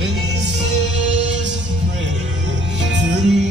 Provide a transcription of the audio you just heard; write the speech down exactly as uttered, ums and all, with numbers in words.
This is a prayer for.